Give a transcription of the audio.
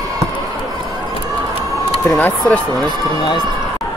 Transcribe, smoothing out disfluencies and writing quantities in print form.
13 среща, нали? 13.